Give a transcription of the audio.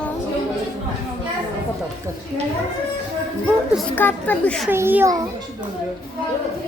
Bu üst katta bir şey yok.